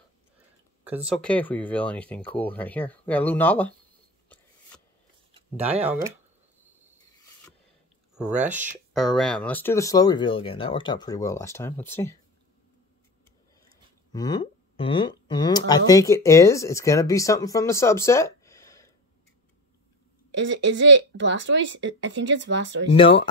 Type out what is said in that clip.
Because it's okay if we reveal anything cool right here. We got Lunala. Dialga. Reshiram. Let's do the slow reveal again. That worked out pretty well last time. Let's see. I think it is. It's going to be something from the subset. Is it Blastoise? I think it's Blastoise. No,